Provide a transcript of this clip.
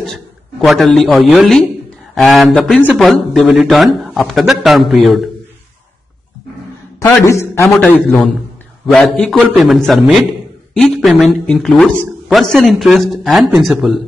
Quarterly or yearly, and the principal they will return after the term period. Third is amortized loan, where equal payments are made. Each payment includes partial interest and principal.